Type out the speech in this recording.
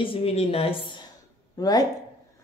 It's really nice, right?